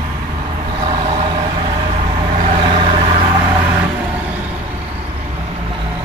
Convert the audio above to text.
(no speech)